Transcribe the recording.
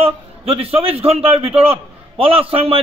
যদি 24 ঘণ্টাৰ ভিতৰত পলাশ চাংমাই।